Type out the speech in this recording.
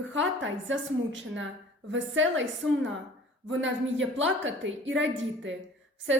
Хата й засмучена, весела й сумна. Вона вміє плакати і радіти. Все.